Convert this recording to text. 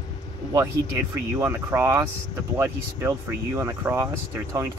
What he did for you on the cross, the blood he spilled for you on the cross to atone.